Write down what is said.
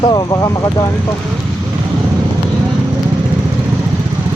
Ito, baka makadaan pa.